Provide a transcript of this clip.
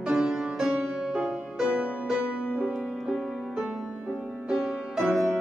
(no speech)